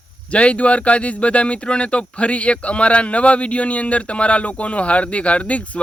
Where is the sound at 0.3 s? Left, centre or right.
Left.